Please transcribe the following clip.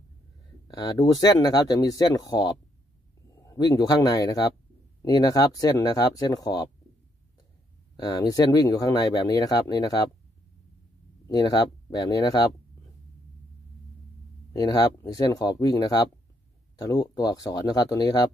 ดูเส้นนะครับจะมีเส้นขอบ วิ่งอยู่ข้างในนะครับ นี่นะครับเส้นนะครับเส้นขอบ มีเส้นวิ่งอยู่ข้างในแบบนี้นะครับนี่นะครับ นี่นะครับแบบนี้นะครับ นี่นะครับมีเส้นขอบวิ่งนะครับ ทะลุตัวอักษรนะครับตัวนี้ครับ